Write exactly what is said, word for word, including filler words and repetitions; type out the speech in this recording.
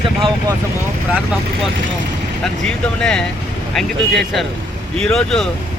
భావం కోసము, ప్రాథమిక హక్కుల కోసము తన జీవితంనే అంకితం చేశారు. ఈరోజు.